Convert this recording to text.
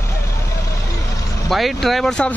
भाई ड्राइवर साहब।